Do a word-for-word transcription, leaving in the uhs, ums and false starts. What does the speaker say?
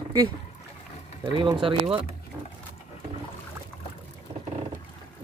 Okay. Sariwang sariwa.